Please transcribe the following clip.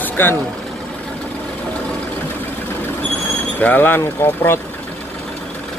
Kan jalan Koprot.